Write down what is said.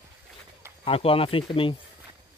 Arco lá na frente também.